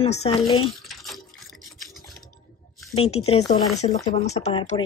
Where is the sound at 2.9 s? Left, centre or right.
Centre.